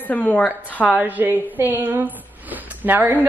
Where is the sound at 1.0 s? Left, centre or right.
Right.